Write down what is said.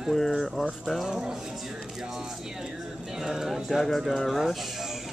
Where Arfdown. Gaga Rush.